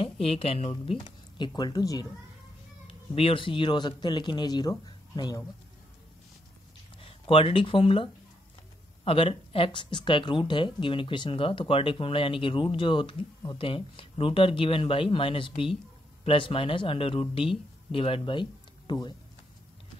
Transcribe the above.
A can not be equal to 0। B और सी 0 हो सकते हैं लेकिन ए 0 नहीं होगा। क्वाड्रेटिक फॉर्मूला, अगर x इसका एक रूट है गिवन इक्वेशन का, तो क्वाड्रेटिक फॉर्मूला यानी कि रूट जो होते हैं, root are given by minus b plus minus under root d divide by 2a।